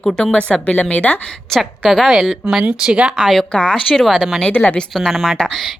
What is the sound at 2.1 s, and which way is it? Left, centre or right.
Speech, centre.